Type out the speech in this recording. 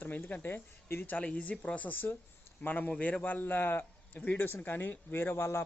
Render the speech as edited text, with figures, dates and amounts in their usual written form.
ఎందుకంటే ఇది చాలా ఈజీ ప్రాసెస్. మనము వేరే వాళ్ళ వీడియోస్ని కానీ వేరే వాళ్ళ